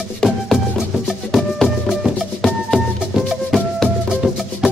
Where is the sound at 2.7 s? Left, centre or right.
Centre.